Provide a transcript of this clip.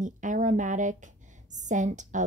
The aromatic scent of